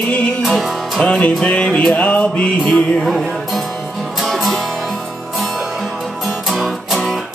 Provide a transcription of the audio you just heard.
Honey, baby, I'll be here.